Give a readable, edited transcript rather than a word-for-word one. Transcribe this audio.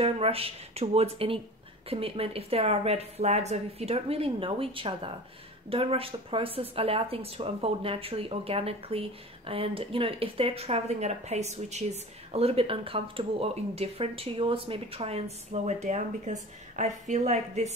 Don't rush towards any commitment if there are red flags or if you don't really know each other. Don't rush the process. Allow things to unfold naturally, organically. And, you know, if they're traveling at a pace which is a little bit uncomfortable or indifferent to yours, maybe try and slow it down, because I feel like this